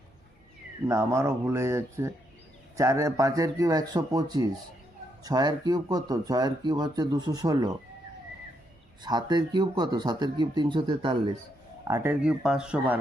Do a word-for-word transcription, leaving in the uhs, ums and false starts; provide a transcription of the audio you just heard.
না, আমারও ভুল হয়ে যাচ্ছে। চারের পাঁচের কিউব একশো পঁচিশ, ছয়ের কিউব কত? ছয়ের কিউব হচ্ছে দুশো ষোলো। সাতের কিউব কত? সাতের কিউব তিনশো তেতাল্লিশ। আটের কিউব পাঁচশো বারো।